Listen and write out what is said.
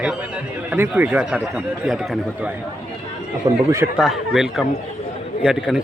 अनेक वेगळा कार्यक्रम या ठिकाणी होतो आहे. आपण बघू शकता, welcome या ठिकाणी.